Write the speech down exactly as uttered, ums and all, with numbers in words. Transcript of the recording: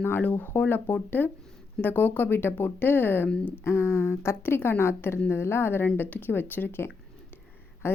நாலு ஹோலை போட்டு இந்த கோகோ பீட்டை போட்டு கத்திரிக்காய் நாற்று இருந்ததில் அதை ரெண்டு தூக்கி வச்சுருக்கேன். அது.